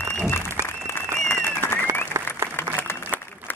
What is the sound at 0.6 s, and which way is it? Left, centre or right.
Applause, left.